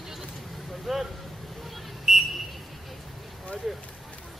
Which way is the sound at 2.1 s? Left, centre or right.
Centre.